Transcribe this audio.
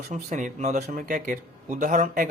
দশম শ্রেণীর 9.1-এর উদাহরণ।